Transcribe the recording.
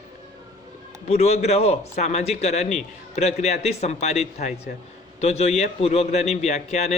પૂર્વગ્રહો સામાજિકરણની પ્રક્રિયાથી સંપાદિત થાય છે. તો જોઈએ પૂર્વગ્રહની વ્યાખ્યા અને